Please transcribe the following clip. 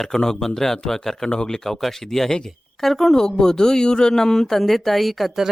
ಕರ್ಕೊಂಡು ಹೋಗಿ ಬಂದ್ರೆ ಅಥವಾ ಕರ್ಕೊಂಡು ಹೋಗ್ಲಿಕ್ಕೆ ಅವಕಾಶ ಇದೆಯಾ ಹೇಗೆ? ಕರ್ಕೊಂಡು ಹೋಗ್ಬೋದು. ಇವರು ನಮ್ಮ ತಂದೆ ತಾಯಿ ಕತ್ತರ.